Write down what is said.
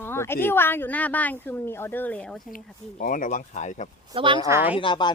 อ๋อไอที่วางอยู่หน้าบ้านคือมันมีออเดอร์แล้วใช่ไหมคะพี่ อ๋อแต่วางขายครับ ระวังขาย อ๋อที่หน้าบ้าน